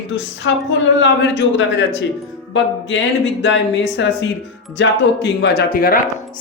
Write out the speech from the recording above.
কিন্তু সাফল্য লাভের যোগ দেখা যাচ্ছে বা জ্ঞান বিদ্যায় মেষ রাশির জাতক কিংবা জাতিকারা।